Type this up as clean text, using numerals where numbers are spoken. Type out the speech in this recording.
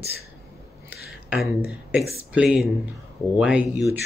And explain why you